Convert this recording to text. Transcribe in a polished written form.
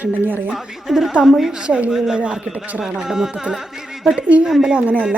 ഉണ്ടെങ്കിൽ അറിയാം, ഇതൊരു തമിഴ് ശൈലിയിലുള്ള ഒരു ആർക്കിടെക്ചറാണ് അവിടെ മൊത്തത്തിൽ. ബട്ട് ഈ അമ്പലം അങ്ങനെയല്ല.